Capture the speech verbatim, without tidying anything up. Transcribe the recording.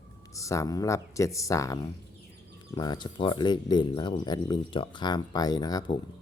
สำหรับ เจ็ดสาม มาเฉพาะเลขเด่นนะครับผมแอดมินเจาะข้ามไปนะครับผม